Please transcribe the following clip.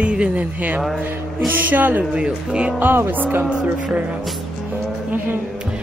Believing in Him, He surely will. He always comes through for us.